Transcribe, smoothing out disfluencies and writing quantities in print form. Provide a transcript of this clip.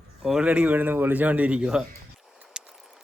Already ഇവിടുന്ന് പൊളിച്ചുകൊണ്ടിരിക്കുക.